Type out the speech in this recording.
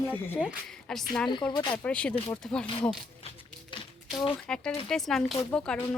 লাগছে। আর স্নান করব, তারপরে সিঁদুর পরতে পারবো। তো একটা দেড়টায় স্নান করব, কারণ।